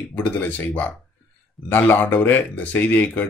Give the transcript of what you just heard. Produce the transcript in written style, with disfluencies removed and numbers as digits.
விடுதலை செய்வார். நல்ல ஆண்டவரே, இந்த செய்தியை கேட்டு